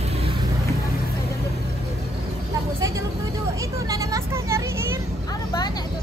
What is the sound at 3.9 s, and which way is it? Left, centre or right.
Vehicle, centre.